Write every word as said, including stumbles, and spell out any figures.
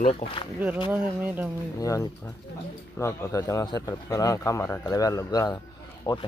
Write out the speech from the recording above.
Loco. Pero no se mira muy bien. No, porque tengo que hacer para la cámara, que le vea los grados. Otra.